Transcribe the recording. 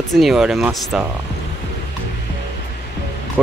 つに割れました。こ